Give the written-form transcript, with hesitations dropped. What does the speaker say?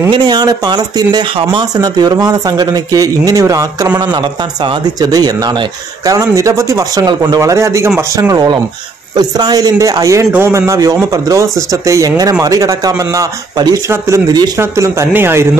എങ്ങനെയാണ് പാലസ്തീന്റെ ഹമാസ് എന്ന തീവ്രവാദ സംഘടനയ്ക്ക് ഇങ്ങനെ ഒരു ആക്രമണം നടത്താൻ സാധിച്ചത് എന്നാണ്. കാരണം നിരവധി വർഷങ്ങൾ കൊണ്ട്, വളരെയധികം വർഷങ്ങളോളം ഇസ്രായേലിന്റെ അയൺ ഡോം എന്ന വ്യോമ പ്രതിരോധ സിസ്റ്റത്തെ എങ്ങനെ മറികടക്കാമെന്ന പരീക്ഷണത്തിലും നിരീക്ഷണത്തിലും തന്നെയായിരുന്നു.